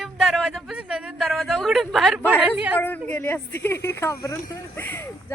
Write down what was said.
दरवाजापासून दरवाजा उघडून बाहेर पळाली. पळून गेली असती घाबरून.